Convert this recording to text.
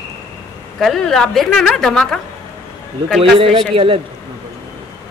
कल आप देखना ना धमाका। लुक वही रहेगा कि अलग?